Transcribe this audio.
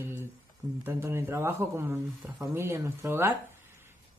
Tanto en el trabajo como en nuestra familia, en nuestro hogar.